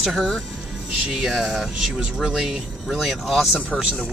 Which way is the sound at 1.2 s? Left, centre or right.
Centre.